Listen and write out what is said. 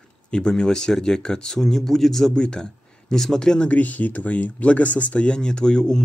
Ибо милосердие к отцу не будет забыто, несмотря на грехи твои, благосостояние твое.